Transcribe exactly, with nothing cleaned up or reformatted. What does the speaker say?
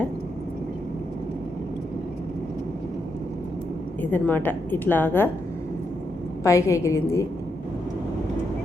ఇదనమాట, ఇట్లాగా పైకి ఎగిరింది.